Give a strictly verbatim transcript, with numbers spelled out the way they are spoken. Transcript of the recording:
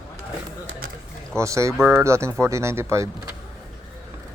Cosaber, dating fourteen ninety-five.